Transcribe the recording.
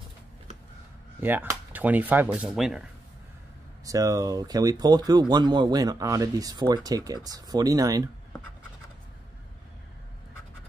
Yeah, 25 was a winner. So can we pull through one more win out of these 4 tickets? 49.